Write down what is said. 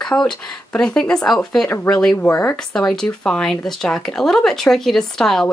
coat, but I think this outfit really works, though I do find this jacket a little bit tricky to style.